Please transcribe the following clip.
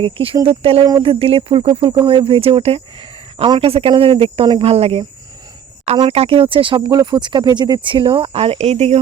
কি সুন্দর তেলের মধ্যে দিলে ফুলকো ফুলকো হয়ে ভেজে ওঠে। আমার কাছে কেন জানি দেখতে অনেক ভালো লাগে। আমার কাকি হচ্ছে সবগুলো ফুচকা ভেজে দিচ্ছিল, আর এইদিকে।